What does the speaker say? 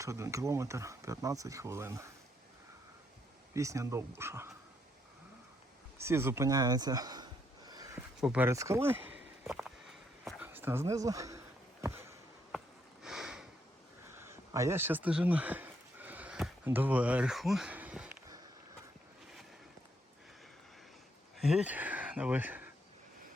1 кілометр 15 хвилин. Пісня Довбуша. Всі зупиняються поперед скали. Ось там знизу. А я ще стежину доверху. Геть, давай.